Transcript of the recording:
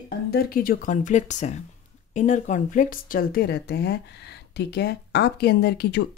अंदर की जो कॉन्फ्लिक्ट्स हैं, इनर कॉन्फ्लिक्ट्स चलते रहते हैं, ठीक है। आपके अंदर की जो